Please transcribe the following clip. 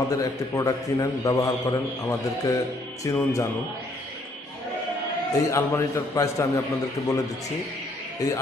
আমাদের একটি প্রোডাক্ট কিনেন, ব্যবহার করেন, আমাদেরকে চিনুন, জানুন। এই আলমারিটার প্রাইসটা আমি আপনাদেরকে বলে দিচ্ছি। এই